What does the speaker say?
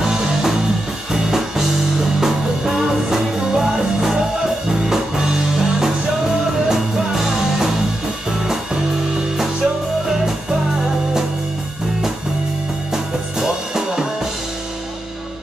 And now see the rising sun, and it sure looks fine, sure looks fine. Let's walk the line.